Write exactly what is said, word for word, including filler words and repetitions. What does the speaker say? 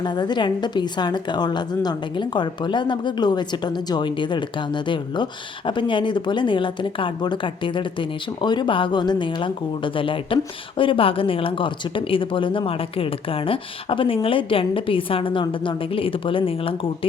അതായത് രണ്ട് പീസാണ് ഉള്ളതെന്നുണ്ടെങ്കിലും കുഴപ്പമില്ല, അത് നമുക്ക് ഗ്ലൂ വെച്ചിട്ടൊന്ന് ജോയിൻ ചെയ്തെടുക്കാവുന്നതേ ഉള്ളൂ. അപ്പം ഞാൻ ഇതുപോലെ നീളത്തിന് കാർഡ്ബോർഡ് കട്ട് ചെയ്തെടുത്തതിന് ശേഷം ഒരു ഭാഗം ഒന്ന് നീളം കൂടുതലായിട്ടും ഒരു ഭാഗം നീളം കുറച്ചിട്ടും ഇതുപോലെ ഒന്ന് മടക്കി എടുക്കുകയാണ്. അപ്പം നിങ്ങൾ രണ്ട് പീസാണെന്നുണ്ടെന്നുണ്ടെങ്കിൽ ഇതുപോലെ നീളം കൂട്ടി.